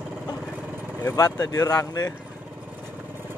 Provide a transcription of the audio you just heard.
Hebat tu diorang ni.